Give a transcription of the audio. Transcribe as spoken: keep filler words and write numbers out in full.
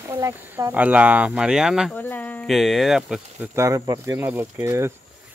Hola, ¿qué tal? A la Mariana. Hola. Que ella pues está repartiendo lo que es.